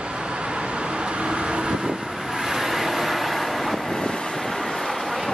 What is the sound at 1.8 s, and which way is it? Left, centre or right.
Vehicle, centre.